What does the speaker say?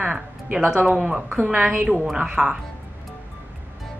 เดี๋ยวเราจะลงแบบครึ่งหน้าให้ดูนะคะ